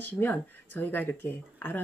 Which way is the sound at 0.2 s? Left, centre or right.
Left.